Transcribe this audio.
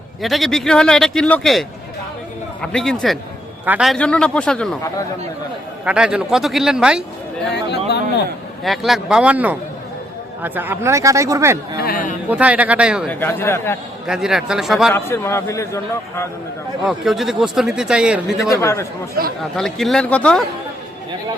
এটা কি বিক্রি হলো? এটা কিনলো কে? আপনি কিনছেন কাটায়ের জন্য না পোষার জন্য? কাটায়ের জন্য। কত কিনলেন ভাই? 1,52,000। আচ্ছা, আপনারাই কাটাই করবেন? কোথায় এটা কাটাই হবে? গাজিরহাট। তাহলে সবার মাহফিলের জন্য, খাওয়ার জন্য। ও, কেউ যদি গোস্ত নিতে চাই এর নিতে পারবে? সমস্যা। তাহলে কিনলেন কত?